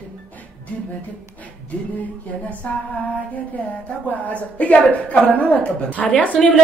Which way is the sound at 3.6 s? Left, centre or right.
Left.